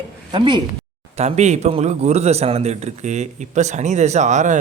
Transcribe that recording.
தம்பி தம்பி, இப்போ உங்களுக்கு குரு தசை நடந்துகிட்டு இருக்கு. இப்போ சனி தசை 6.